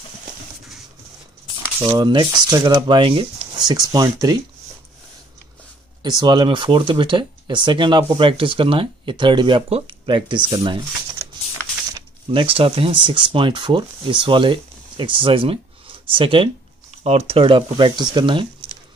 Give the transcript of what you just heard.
तो नेक्स्ट अगर आप आएंगे 6.3, इस वाले में फोर्थ बिट है, ये सेकंड आपको प्रैक्टिस करना है, ये थर्ड भी आपको प्रैक्टिस करना है। नेक्स्ट आते हैं 6.4, इस वाले एक्सरसाइज में सेकंड और थर्ड आपको प्रैक्टिस करना है।